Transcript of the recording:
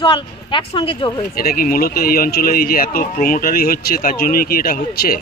জল একসঙ্গে যোগ হয়েছে। এটা কি মূলত এই অঞ্চলে এই যে এত প্রমোটারি হচ্ছে তার জন্যই কি এটা হচ্ছে?